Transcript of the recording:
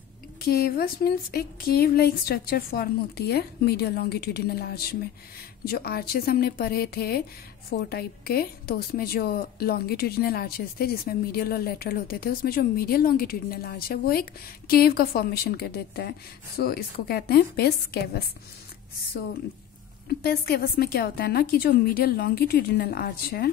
केवस means एक cave like structure form होती है medial longitudinal arch में। जो आर्चेस हमने पढ़े थे 4 टाइप के, तो उसमें जो लॉन्गिट्यूडिनल आर्चेस थे जिसमें मीडियल और लेटरल होते थे, उसमें जो medial longitudinal arch है वो एक केव का फॉर्मेशन कर देता है। सो इसको कहते हैं पेस केवस। सो पेस केवस में क्या होता है ना कि जो medial longitudinal arch है।